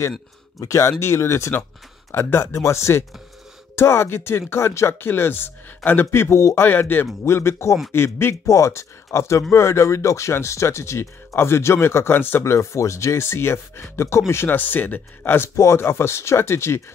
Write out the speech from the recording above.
We can't deal with it, you know. And that they must say, targeting contract killers and the people who hire them will become a big part of the murder reduction strategy of the Jamaica Constabulary Force, JCF, the commissioner said, as part of a strategy.